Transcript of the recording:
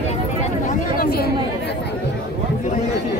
सुरमई कशी?